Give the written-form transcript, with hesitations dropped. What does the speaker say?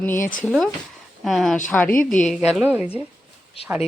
নিয়েছিল শাড়ি দিয়ে গেল, এই যে শাড়ি।